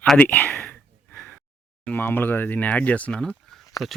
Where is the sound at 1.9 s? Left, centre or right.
Left.